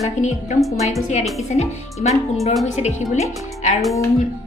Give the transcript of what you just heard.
মছলাখিনি একদম সোমাই গৈছে, ইয়াত দেখিছেনে ইমান সুন্দৰ হৈছে দেখিবলৈ। আৰু।